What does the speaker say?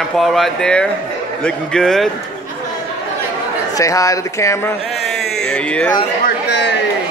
Grandpa right there, looking good. Say hi to the camera. Hey, there he is. Birthday.